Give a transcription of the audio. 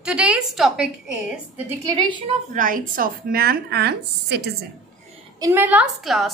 Today's topic is the Declaration of Rights of Man and Citizen. In my last class,